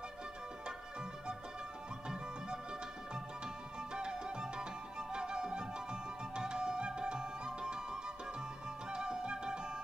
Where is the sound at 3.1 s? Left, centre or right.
Right.